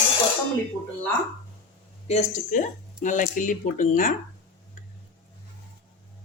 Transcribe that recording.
கொத்தமல்லி போட்டுடலாம். டேஸ்ட்டுக்கு நல்லா கிள்ளி போட்டுங்க.